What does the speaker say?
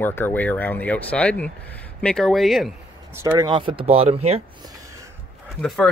Work our way around the outside and make our way in. Starting off at the bottom here, the first